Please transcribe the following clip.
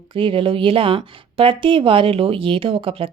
క్రీడలు ఇలా ప్రతి వారిలో ఏదో ఒక.